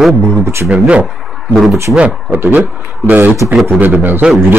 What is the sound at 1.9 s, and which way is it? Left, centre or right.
Speech, right.